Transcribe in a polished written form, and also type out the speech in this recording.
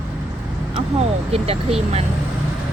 โอ้โห กินแต่ครีมมัน